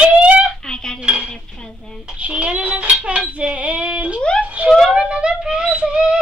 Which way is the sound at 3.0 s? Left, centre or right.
Right.